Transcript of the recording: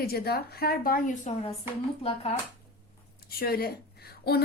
Ayrıca da her banyo sonrası mutlaka şöyle.